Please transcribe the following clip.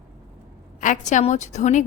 1 চামচ ধনে।